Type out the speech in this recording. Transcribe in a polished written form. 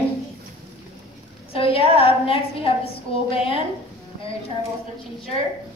So yeah, up next we have the school band. Mary Turnbull's their teacher.